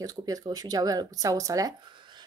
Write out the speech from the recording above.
Odkupię od kogoś udziały albo całą salę.